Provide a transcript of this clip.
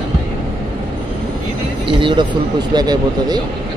ఇది కూడా full push back అయిపోతుంది.